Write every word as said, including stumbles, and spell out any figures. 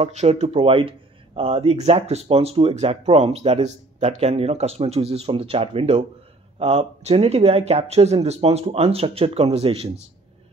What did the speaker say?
Structured to provide uh, the exact response to exact prompts that is that can, you know, customer chooses from the chat window. Uh, generative A I captures and responds to unstructured conversations.